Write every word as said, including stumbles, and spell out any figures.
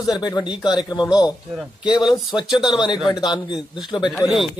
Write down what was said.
జరిపేటువంటి ఈ కార్యక్రమంలో కేవలం స్వచ్ఛదనం అనేటువంటి దానికి దృష్టిలో పెట్టుకొని.